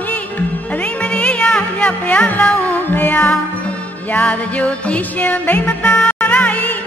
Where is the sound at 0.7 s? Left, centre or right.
Left.